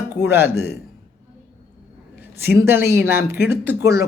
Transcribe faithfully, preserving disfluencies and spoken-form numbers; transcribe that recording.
கூடாது. சிந்தனையை நாம் கெடுத்து கொள்ள.